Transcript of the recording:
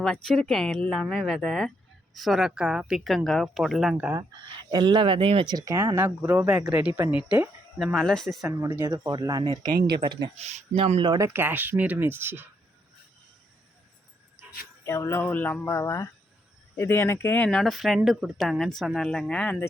வச்சுருக்கேன் எல்லாமே விதை, சுரக்காய், பீக்கங்காய், புடலங்காய் எல்லா விதையும் வச்சுருக்கேன். ஆனால் grow bag ready பண்ணிவிட்டு இந்த மழை சீசன் முடிஞ்சது போடலான்னு இருக்கேன். இங்கே பாருங்கள், நம்மளோட காஷ்மீர் மிர்ச்சி எவ்வளோ லம்பாவா. இது எனக்கு என்னோடய ஃப்ரெண்டு கொடுத்தாங்கன்னு சொன்னேன்லங்க. அந்த.